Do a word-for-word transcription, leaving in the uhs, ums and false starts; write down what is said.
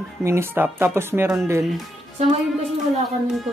Ministop. Tapos meron din. Sa ngayon kasi wala kaming.